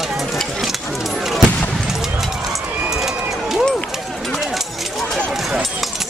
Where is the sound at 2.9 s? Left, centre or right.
Centre.